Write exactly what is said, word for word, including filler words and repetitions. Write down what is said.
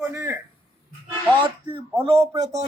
Party బలోపేతానికి.